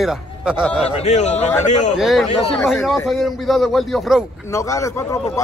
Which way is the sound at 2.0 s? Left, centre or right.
Centre.